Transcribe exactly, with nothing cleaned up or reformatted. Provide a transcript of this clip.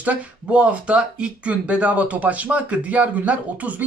Bu hafta ilk gün bedava top açma hakkı, diğer günler otuz bin.